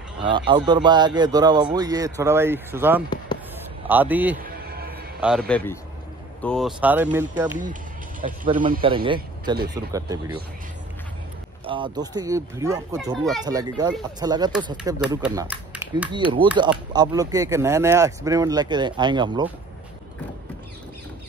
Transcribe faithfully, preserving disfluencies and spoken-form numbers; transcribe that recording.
Outdoor bye आ गए दोरा बाबू, ये छोटा भाई सुशांत, आदि और बेबी। तो सारे मिलकर अभी एक्सपेरिमेंट करेंगे। चलिए शुरू करते हैं वीडियो। आ, दोस्तों ये वीडियो आपको ज़रूर अच्छा लगेगा। अच्छा लगा तो सब्सक्राइब जरूर करना, क्योंकि ये रोज़ आप, आप लोग के एक नया नया एक्सपेरिमेंट लेके आएंगे हम लोग।